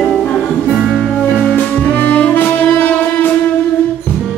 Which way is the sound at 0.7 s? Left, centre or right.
Centre.